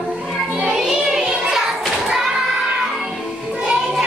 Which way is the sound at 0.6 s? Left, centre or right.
Centre.